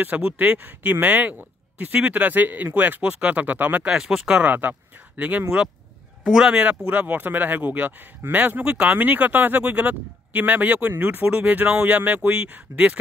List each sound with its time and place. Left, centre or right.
0.0 s speech: right
3.9 s speech: centre
4.4 s speech: right
6.2 s speech: centre